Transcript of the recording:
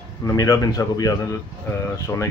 नमीरा बिंसा को भी आपने सोने।